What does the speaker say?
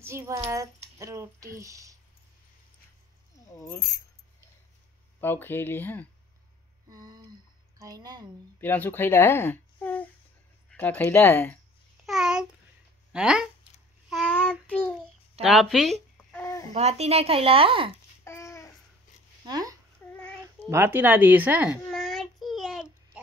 सब्जी भात रोटी। और पाव खेली है। खाइना। प्रियांशु खैला है? का खैला है? हैं? टाफी। भाती नहीं खैला? हाँ? भाती ना दी है।